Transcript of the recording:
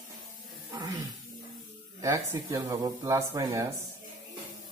X equal হ'ব plus minus.